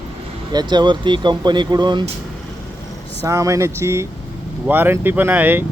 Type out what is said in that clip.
याच्यावरती कंपनीकडून 6 महिन्याची वॉरंटी पण आहे.